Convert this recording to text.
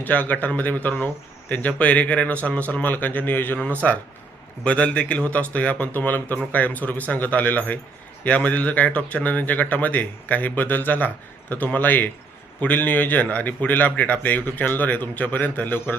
त्यांच्या गटांमध्ये मित्रांनो, त्यांच्या पैरेकऱ्यानुसार, मालकांच्या नियोजनानुसार बदल देखील होत असतो, हे आपण तुम्हाला मित्रांनो कायमस्वरूपी सांगत आलेलो आहे. यामधील जर काही टॉपच्या नंद्यांच्या गटामध्ये काही बदल झाला तर तुम्हाला हे पुढील नियोजन आणि पुढील अपडेट आपल्या यूट्यूब चॅनलद्वारे तुमच्यापर्यंत लवकर.